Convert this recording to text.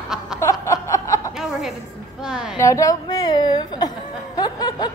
Now we're having some fun. Now don't move.